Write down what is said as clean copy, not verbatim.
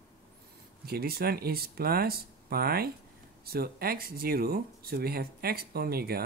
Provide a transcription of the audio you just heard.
Okay, this one is plus pi. So x0, so we have x omega.